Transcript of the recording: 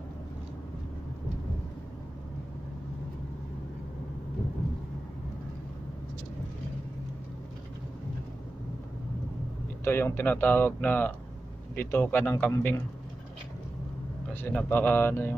Ito yung tinatawag na bituka ng kambing. Kasi napaka ano yung